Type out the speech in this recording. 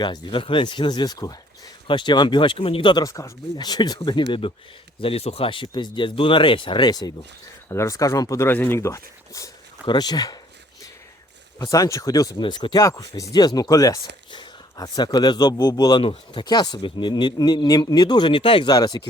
Газді, Верховинський на зв'язку. Хоч я вам бігочком анекдот розкажу, бо я щось зуби не вибив. Заліз у хащі, пиздець. Йду на рися, рися йду. Але розкажу вам по дорозі анекдот. Коротше, пацанчик ходив собі на дискотеку, пиздець, ну колеса. А це колесо було, ну, таке собі, не дуже, не так, як зараз, які.